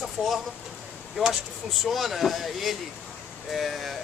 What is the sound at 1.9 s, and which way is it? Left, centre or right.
Speech, centre.